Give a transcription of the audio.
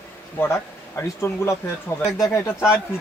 Product আর স্টোনগুলো ফেট হবে। এক দেখা এটা 4 ফিট।